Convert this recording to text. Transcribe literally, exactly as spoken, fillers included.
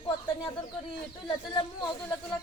কত্তানি আদর করি, তুলা তুলা মুহ তুলা তুলা।